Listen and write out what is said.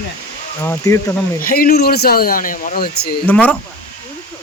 தீர்த்தம் தான் மெயின். 500 வருஷம் ஆகுதானே மரம் வச்சு. இந்த மரம்.